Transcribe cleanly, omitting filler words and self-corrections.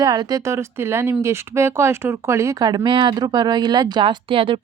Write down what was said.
ಅಳತೆ ತೋರಿಸ್ತಿಲ್ಲ, ನಿಮ್ಗೆ ಎಷ್ಟು ಬೇಕೋ ಅಷ್ಟು ಹುರ್ಕೊಳ್ಳಿ. ಕಡಿಮೆ ಆದರೂ ಪರವಾಗಿಲ್ಲ, ಜಾಸ್ತಿ ಆದರೂ.